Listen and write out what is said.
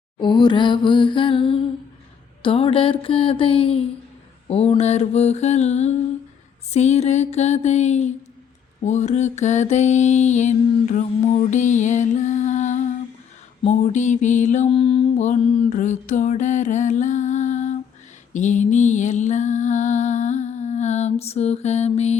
உறவுகள் தொடர்கதை, உணர்வுகள் சிறுகதை, ஒரு கதை என்றும் முடியலாம், முடிவிலும் ஒன்று தொடரலாம், இனி எல்லாம் சுகமே.